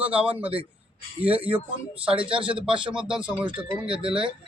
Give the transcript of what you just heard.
गावांमध्ये एकूण 450 ते 500 मतदान समाविष्ट करून घेतलेलं आहे.